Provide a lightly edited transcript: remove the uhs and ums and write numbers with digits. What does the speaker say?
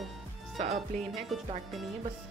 Plane है, कुछ back पे नहीं है, बस।